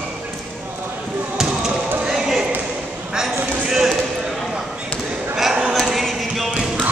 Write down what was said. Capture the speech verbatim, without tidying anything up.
Take it. Matt's too good. Matt won't let anything go in.